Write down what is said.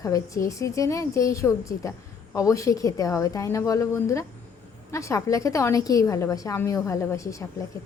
খাবে, যে সিজনে যেই সবজিটা অবশ্যই খেতে হবে, তাই না বলো বন্ধুরা? আর শাপলা খেতে অনেকেই ভালোবাসে, আমিও ভালোবাসি শাপলা খেতে।